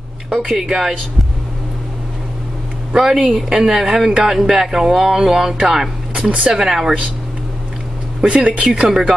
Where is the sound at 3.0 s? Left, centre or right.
Centre.